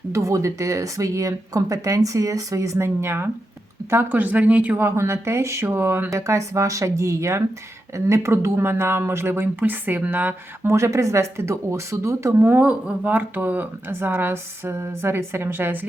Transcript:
Доводити свої компетенції, свої знання. Також зверніть увагу на те, що якась ваша дія непродумана, можливо, імпульсивна, може призвести до осуду, тому варто зараз за рицарем жезлів.